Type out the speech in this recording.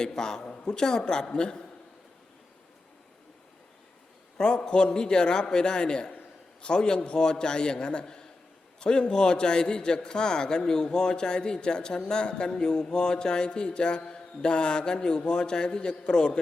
เปล่าพระเจ้าตรัสนะ เพราะคนที่จะรับไปได้เนี่ยเขายังพอใจอย่างนั้นนะ เขายังพอใจที่จะฆ่ากันอยู่พอใจที่จะชนะกันอยู่พอใจที่จะด่ากันอยู่พอใจที่จะโกรธกัน